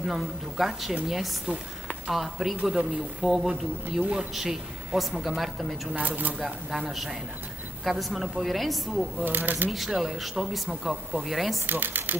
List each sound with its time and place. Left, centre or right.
0.0 s speech: centre
4.0 s speech: right
4.3 s speech: centre
5.9 s speech: right
6.3 s speech: centre
9.2 s speech: right
9.7 s speech: centre
11.6 s speech: right